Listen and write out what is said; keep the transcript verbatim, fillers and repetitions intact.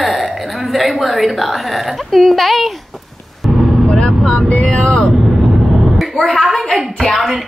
And I'm very worried about her. Bye. What up, Palmdale? We're having a down and